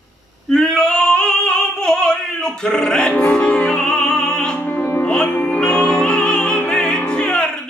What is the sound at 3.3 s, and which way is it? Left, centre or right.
Music, centre.